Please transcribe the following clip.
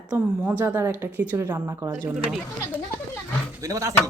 এত মজাদার একটা খিচুড়ি রান্না করার জন্য। ধন্যবাদ আছে।